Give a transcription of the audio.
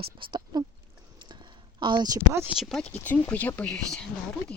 Поставлю. Але чіпати кіцюньку я боюся. Да, Руді.